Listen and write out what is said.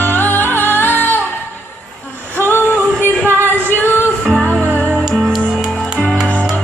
I hope he buys you flowers.